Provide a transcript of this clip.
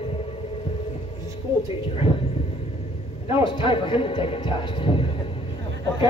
He's a school teacher. And now it's time for him to take a test. Okay?